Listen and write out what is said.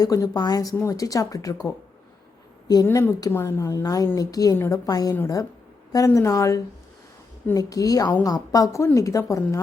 கொஞ்சம் பாயாசமும் வச்சு சாப்பிட்டுட்ருக்கோம். என்ன முக்கியமான நாள்னால், இன்றைக்கி என்னோடய பையனோட பிறந்த நாள். இன்றைக்கி அவங்க அப்பாவுக்கும் இன்றைக்கி தான் பிறந்த நாள்.